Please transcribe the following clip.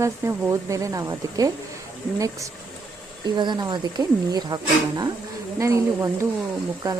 ವಾಸನೆ ಹೋದ್ಮೇಲೆ ನಾವು ಅದಕ್ಕೆ ನೆಕ್ಸ್ಟ್ ಇವಾಗ ನಾವು ಅದಕ್ಕೆ ನೀರು ಹಾಕ್ಕೊಳ್ಳೋಣ. ನಾನಿಲ್ಲಿ 1.75.